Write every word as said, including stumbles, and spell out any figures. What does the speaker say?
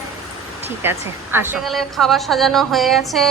ঠিক আছে, আসো। খাবার সাজানো হয়ে গেছে।